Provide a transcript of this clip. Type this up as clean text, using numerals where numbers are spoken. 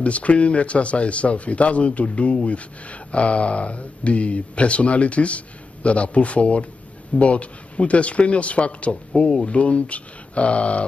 The screening exercise itself, it has nothing to do with the personalities that are put forward, but with extraneous factor. Oh, don't.